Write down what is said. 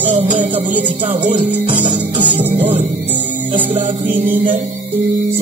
An mwen ka voyé ti pawòl, sa ki si dwòl. Èske la kriminèl?